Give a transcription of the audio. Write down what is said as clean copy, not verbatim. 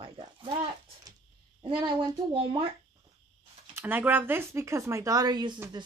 I got that. And then I went to Walmart and I grabbed this because my daughter uses this.